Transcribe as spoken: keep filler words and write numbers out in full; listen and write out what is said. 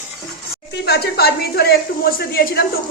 দেখতেই পাচ্ছেন পাঁচ মিনিট ধরে একটু মশতে দিয়েছিলাম তো।